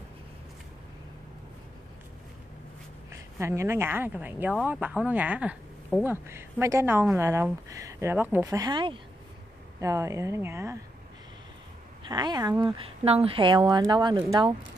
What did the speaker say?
Làm như nó ngã rồi các bạn, gió bão nó ngã à. Ủa, mấy trái non là bắt buộc phải hái. Rồi nó ngã. Hái ăn non khèo đâu ăn được đâu.